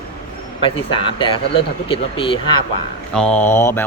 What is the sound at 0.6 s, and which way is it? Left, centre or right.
Speech, centre.